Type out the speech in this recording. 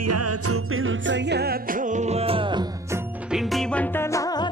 చూపించయ్యా త్రోవ, పిండి వంటలా.